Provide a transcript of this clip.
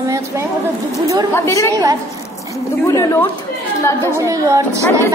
Unutmayın. Burada Dublör bir şey var. Blue Lord. Şimdi arkadaşlar. Dublör işte.